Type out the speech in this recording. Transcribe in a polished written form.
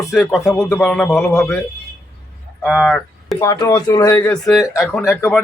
সে কথা বলতে পারে না ভালোভাবে, আর পাটাও অচল হয়ে গেছে এখন একেবারে।